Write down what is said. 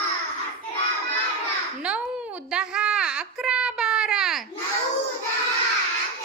9, 10, 11, 12.